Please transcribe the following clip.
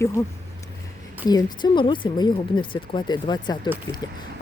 Його. І в цьому році ми його будемо святкувати 20 квітня.